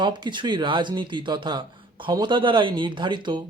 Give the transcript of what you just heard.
সব কিছুই রাজনীতি তথা ক্ষমতা দ্বারাই নির্ধারিত।